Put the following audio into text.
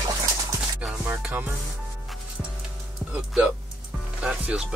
Got a mark coming. Hooked up. That feels better.